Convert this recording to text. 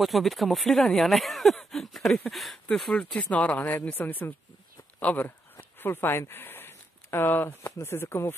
Hočemo biti kamuflirani, a ne? Kar je, to je ful čisto noro, a ne? Mislim, nisem, dobro, ful fajn. Da se.